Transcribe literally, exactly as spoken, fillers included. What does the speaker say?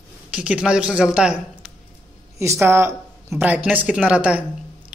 कि कितना जोर से जलता है, इसका ब्राइटनेस कितना रहता है।